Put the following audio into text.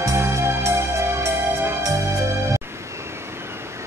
(no speech)